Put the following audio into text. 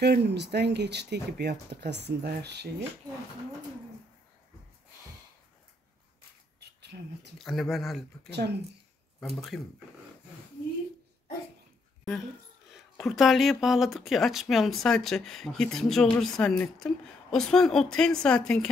Gönlümüzden geçtiği gibi yaptık aslında her şeyi. Tutturamadım. Anne ben halledip bakayım. Canım. Ben bakayım mı? Kurdaleye bağladık ya, açmayalım sadece. Yetince olur zannettim. Osman otel zaten.